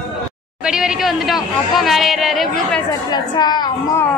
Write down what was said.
படி வரைக்கும் வந்துட்டோம். அப்பா மேலே ஏறாரு, ப்ளூ கலர் ஷர்ட்டில் வச்சா அம்மா.